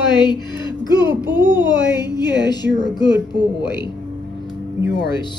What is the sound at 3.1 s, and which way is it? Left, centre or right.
Speech, right.